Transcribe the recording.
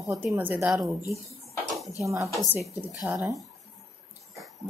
बहुत ही मज़ेदार होगी। देखिए हम आपको सेक के दिखा रहे हैं।